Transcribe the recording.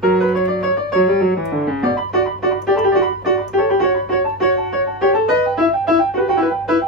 (no speech)